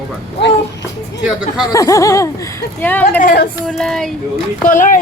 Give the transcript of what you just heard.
Oh. Yeah, the color. Yeah, ang ganda ng kulay. Color.